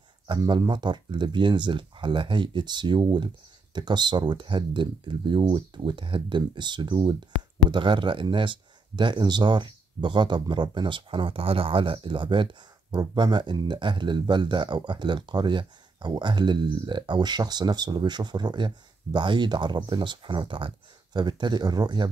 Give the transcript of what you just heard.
أما المطر اللي بينزل على هيئة سيول تكسر وتهدم البيوت وتهدم السدود وتغرق الناس، ده إنذار بغضب من ربنا سبحانه وتعالى على العباد. ربما إن أهل البلدة أو أهل القرية أو الشخص نفسه اللي بيشوف الرؤية بعيد عن ربنا سبحانه وتعالى، فبالتالي الرؤية.